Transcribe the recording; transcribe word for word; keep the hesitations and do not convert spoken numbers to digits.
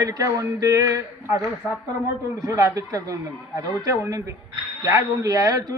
ఉండి అదొక సత్రం ఒకటి ఉండి చూడు, అది ఇక్కడ ఉండింది, అదొకటే ఉండింది. యాభై ఉండి ఏటు.